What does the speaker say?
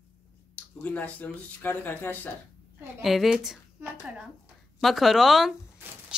Bugün açlığımızı çıkardık arkadaşlar. Şöyle. Evet. Makaron. Makaron.